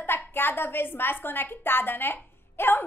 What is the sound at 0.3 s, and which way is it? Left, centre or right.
A woman's voice, left.